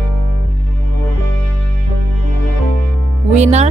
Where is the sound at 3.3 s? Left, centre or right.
Centre.